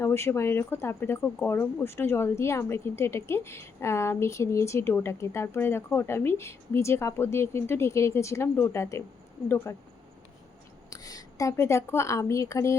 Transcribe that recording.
অবশ্যই বানিয়ে রেখো। তারপরে দেখো গরম উষ্ণ জল দিয়ে আমরা কিন্তু এটাকে মেখে নিয়েছি ডোটাকে। তারপরে দেখো ওটা আমি ভিজে কাপড় দিয়ে কিন্তু ঢেকে রেখেছিলাম ডোকা। তারপরে দেখো আমি এখানে